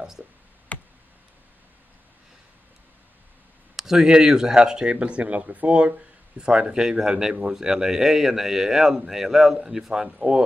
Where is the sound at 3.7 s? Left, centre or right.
Centre.